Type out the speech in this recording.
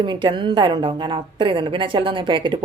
Minute എന്തായാലും ഉണ്ടാവും. കാരണം അത്ര ഇതുണ്ട്. പിന്നെ ചിലതൊന്നും പാക്കറ്റ്.